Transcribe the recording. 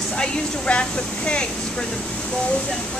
I used a rack with pegs for the bowls and